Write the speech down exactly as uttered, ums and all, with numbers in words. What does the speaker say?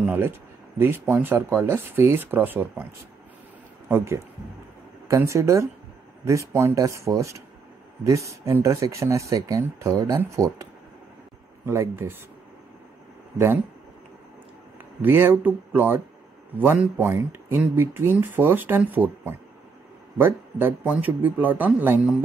Knowledge. These points are called as phase crossover points. Okay, consider this point as first, this intersection as second, third and fourth, like this. Then we have to plot one point in between first and fourth point, but that point should be plot on line number.